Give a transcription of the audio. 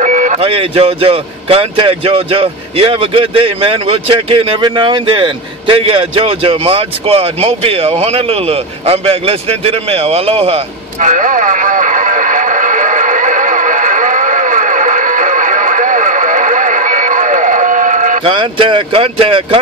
Hey, Jojo. Contact, Jojo. You have a good day, man. We'll check in every now and then. Take care, Jojo. Mod Squad, Mobile, Honolulu. I'm back listening to the mail. Aloha. Contact, contact, contact.